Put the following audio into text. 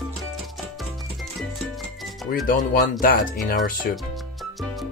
We don't want that in our soup.